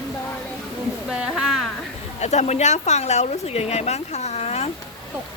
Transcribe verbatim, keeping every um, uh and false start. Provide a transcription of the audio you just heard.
เบอร์ห้า อาจารย์บุญย่าฟังแล้วรู้สึกยังไงบ้างคะ ตก